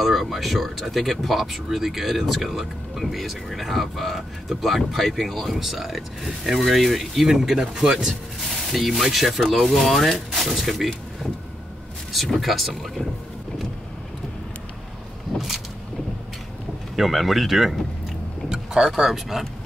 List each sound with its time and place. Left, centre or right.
0.0 s speech: centre
8.1 s speech: centre
12.1 s speech: centre
15.3 s vehicle: centre
16.9 s speech: centre
18.5 s a sound: centre
18.9 s speech: centre